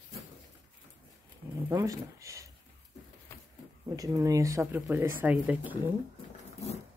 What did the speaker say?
Vamos nós. Vou diminuir só pra eu poder sair daqui.